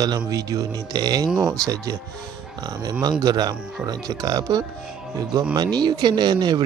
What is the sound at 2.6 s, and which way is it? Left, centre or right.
Speech, right.